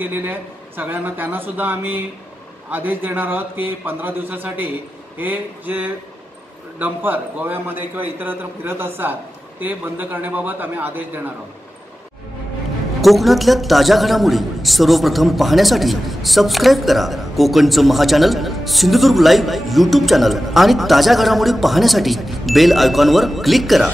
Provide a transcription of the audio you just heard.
केलेले आहे सगळ्यांना, त्यांना सुद्धा आम्ही आदेश देणार आहोत की 15 दिवसासाठी हे जे डंपर गोव्यामध्ये किंवा इतरत्र फिरत असतात ते बंद करण्याबाबत आम्ही आदेश देणार आहोत. कोकणातल्या ताज्या घडामोडी सर्वप्रथम पाहण्यासाठी सबस्क्राईब करा कोकणचं महाचॅनल सिंधुदुर्ग live YouTube channel आणि ताज्या घडामोडी पाहण्यासाठी बेल आयकॉनवर क्लिक करा.